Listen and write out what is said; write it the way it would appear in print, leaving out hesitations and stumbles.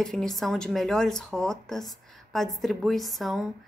Definição de melhores rotas para distribuição.